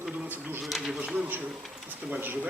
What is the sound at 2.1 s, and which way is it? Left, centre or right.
Speech, right.